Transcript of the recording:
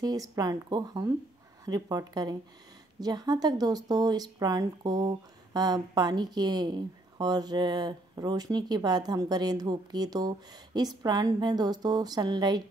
इस प्लांट को हम रिपोर्ट करें। जहाँ तक दोस्तों इस प्लांट को पानी के और रोशनी की बात हम करें, धूप की, तो इस प्लांट में दोस्तों सनलाइट।